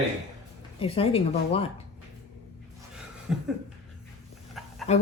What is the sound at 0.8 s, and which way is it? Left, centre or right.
Speech, centre.